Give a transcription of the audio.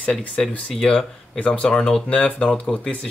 XL, XL aussi, il y a, par exemple, sur un autre 9, dans l'autre côté, si